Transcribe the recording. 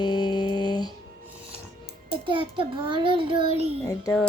এটা একটা বড় লরি। এটা।